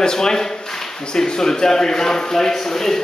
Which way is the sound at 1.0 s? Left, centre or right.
Left.